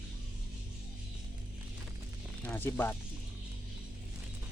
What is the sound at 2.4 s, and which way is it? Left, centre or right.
Speech, centre.